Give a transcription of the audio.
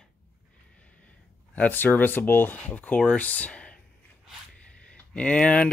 That's serviceable, of course. And